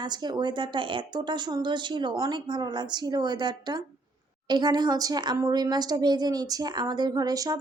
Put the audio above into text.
আজকের ওয়েদারটা এতটা সুন্দর ছিল, অনেক ভালো লাগছিল ওয়েদারটা। এখানে হচ্ছে আম্মু রুই মাছটা ভেজে নিচ্ছে। আমাদের ঘরে সব।